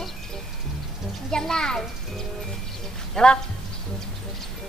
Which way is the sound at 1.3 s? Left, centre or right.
Left.